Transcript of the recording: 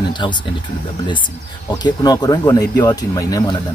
House and it will be a blessing. Okay, kuna wakora wengi wanaibia watu in my name.